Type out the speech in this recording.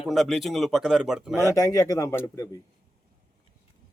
బ్లీచింగ్లు పక్కదారి పడుతున్నాయి. మన ట్యాంకీ ఎక్కుదాం పండి ఇప్పుడే పోయి.